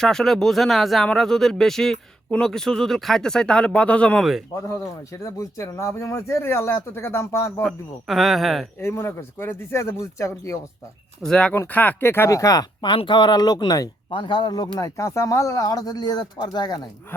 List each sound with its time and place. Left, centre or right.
0.0 s speech: centre
4.2 s a man's voice: centre
4.5 s speech: left
7.6 s a man's voice: centre
8.8 s speech: left
11.3 s speech: centre
11.7 s speech: left
12.3 s speech: left
12.8 s speech: left
14.1 s speech: left